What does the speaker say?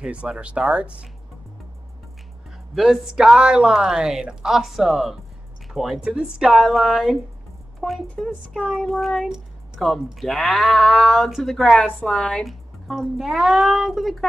His letter starts. The skyline. Awesome. Point to the skyline. Point to the skyline. Come down to the grass line. Come down to the grass.